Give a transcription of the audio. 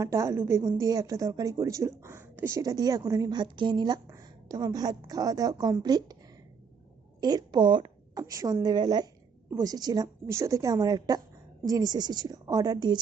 আলু বেগুন দিয়ে একটা তরকারি করেছিল, তো সেটা দিয়ে এখন আমি ভাত খেয়ে নিলাম। তো আমার ভাত খাওয়া দাওয়া কমপ্লিট। এরপর আমি সন্ধেবেলায় বসেছিলাম, মিশো থেকে আমার একটা জিনিস এসেছিলো, অর্ডার দিয়েছি।